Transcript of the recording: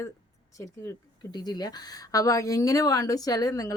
ശരിക്കും കിട്ടിയിട്ടില്ല. അപ്പോൾ എങ്ങനെ വേണ്ട വെച്ചാൽ നിങ്ങൾ.